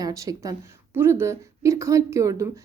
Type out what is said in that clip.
Gerçekten. Burada bir kalp gördüm.